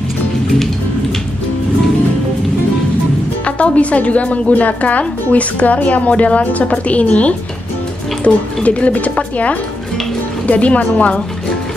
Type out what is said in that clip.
Atau bisa juga menggunakan whisker yang modelan seperti ini. Tuh, jadi lebih cepat ya. Jadi manual.